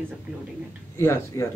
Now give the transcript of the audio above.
Is uploading it. Yes.